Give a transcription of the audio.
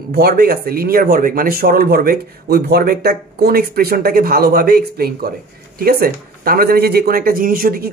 ভরবেগ আছে, লিনিয়ার ভরবেগ মানে সরল ভরবেগ, ওই ভরবেগটা কোন এক্সপ্রেশনটাকে ভালোভাবে এক্সপ্লেইন করে, ঠিক আছে? তা আমরা জানি যে যে কোনো একটা জিনিস যদি কি